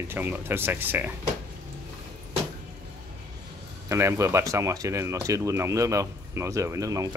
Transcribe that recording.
Bên trong nội thất sạch sẽ. Cái này em vừa bật xong rồi cho nên nó chưa đun nóng nước đâu, nó rửa với nước nóng.